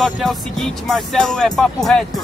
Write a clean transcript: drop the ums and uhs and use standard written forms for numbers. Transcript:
Só que é o seguinte, Marcelo, é papo reto.